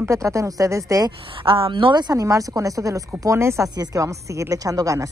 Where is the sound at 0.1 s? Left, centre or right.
Right.